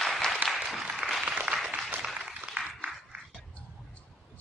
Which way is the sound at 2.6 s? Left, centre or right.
Right.